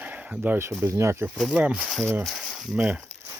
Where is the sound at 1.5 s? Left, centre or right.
Right.